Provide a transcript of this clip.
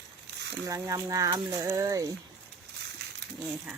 กำลังงามๆเลย นี่ค่ะ